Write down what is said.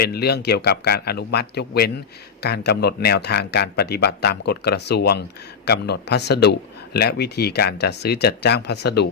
เป็นเรื่องเกี่ยวกับการอนุมัติยกเว้น การกำหนดแนวทางการปฏิบัติตามกฎกระทรวงกำหนดพัสดุ และวิธีการจัดซื้อจัดจ้างพัสดุ